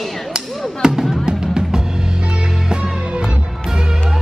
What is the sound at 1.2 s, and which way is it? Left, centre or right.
Music, right.